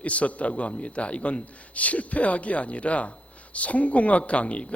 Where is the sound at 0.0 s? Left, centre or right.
Left.